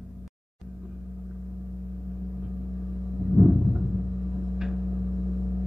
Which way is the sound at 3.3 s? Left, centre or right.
Centre.